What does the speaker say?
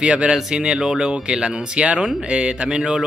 Fui a ver al cine luego, luego que la anunciaron, también luego, luego.